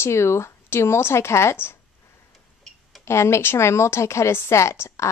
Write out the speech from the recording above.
To do multicut and make sure my multicut is set.